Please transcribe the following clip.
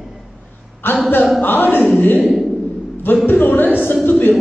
அந்த ஆடு வெட்டுனோட செத்து போயிடும்.